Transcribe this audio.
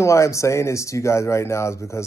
Why I'm saying this to you guys right now is because